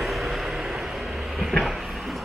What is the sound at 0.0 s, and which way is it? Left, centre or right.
Vehicle, centre.